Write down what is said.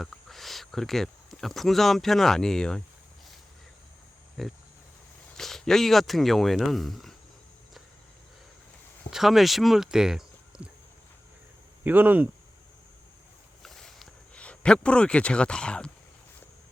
그렇게 풍성한 편은 아니에요. 여기 같은 경우에는 처음에 심을 때 이거는 100% 이렇게 제가 다.